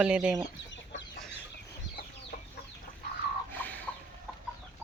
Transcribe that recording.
లేదేమో.